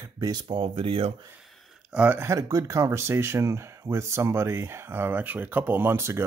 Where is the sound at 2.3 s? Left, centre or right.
Right.